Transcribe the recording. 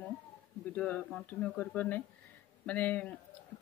ମୁଁ video continue କରିପାରୁନି, ମାନେ।